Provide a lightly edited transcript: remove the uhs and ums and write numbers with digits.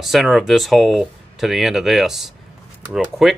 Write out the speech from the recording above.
center of this hole to the end of this real quick.